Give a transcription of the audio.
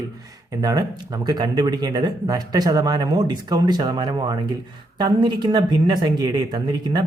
എന്താണ് നമുക്ക് കണ്ടുപിടിക്കേണ്ടത്? നഷ്ട ശതമാനമോ ഡിസ്കൗണ്ട് ശതമാനമോ ആണെങ്കിൽ തന്നിരിക്കുന്ന ഭിന്നസംഖ്യയുടെ